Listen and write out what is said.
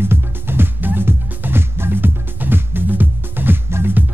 (no speech)